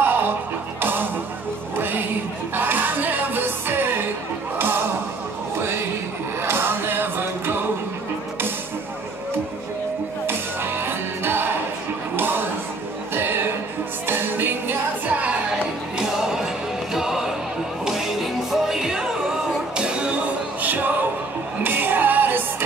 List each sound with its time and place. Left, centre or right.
0.0 s music: right
2.5 s music: right
6.4 s music: right
10.2 s music: right
13.1 s a sound: right
14.0 s music: right
16.0 s music: centre
18.5 s music: centre
20.6 s music: right